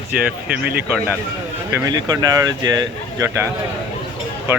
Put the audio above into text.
যে family corner, family corner যে যেটা।